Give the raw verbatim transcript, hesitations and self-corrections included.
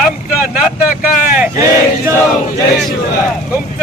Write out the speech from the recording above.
आमचं नातं काय? तुमचं.